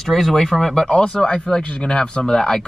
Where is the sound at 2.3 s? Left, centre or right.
Centre.